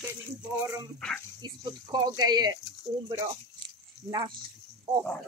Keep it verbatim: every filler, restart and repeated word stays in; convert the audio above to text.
Borom ispod koga je umro naš otac.